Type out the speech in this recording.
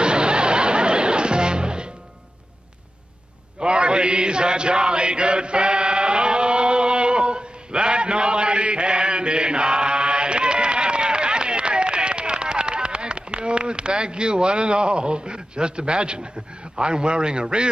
For he's a jolly good fellow that nobody can deny. Thank you, thank you, one and all. Just imagine, I'm wearing a real